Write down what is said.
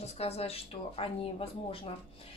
Сказать, что они, возможно,